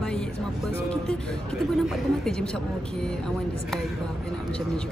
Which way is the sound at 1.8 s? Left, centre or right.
Centre.